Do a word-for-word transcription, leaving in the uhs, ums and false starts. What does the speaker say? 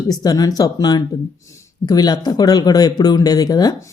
చూపిస్తాను అని స్వప్న అంటుంది. ఇంక వీళ్ళ అత్త కోడలు కూడా ఎప్పుడూ ఉండేది కదా.